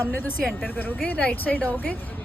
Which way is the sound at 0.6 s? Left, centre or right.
Left.